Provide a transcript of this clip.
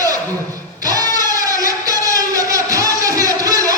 ಕೌರವರ ನೆಕ್ಕರೆಯಿಂದ ಖಾಂಡಿಸಿದ ತುಳಿದು.